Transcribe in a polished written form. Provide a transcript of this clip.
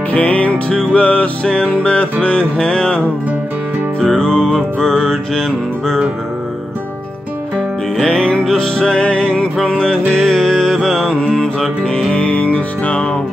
Came to us in Bethlehem through a virgin birth. The angels sang from the heavens, our King is come.